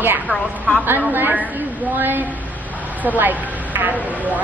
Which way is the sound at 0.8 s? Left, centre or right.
Right.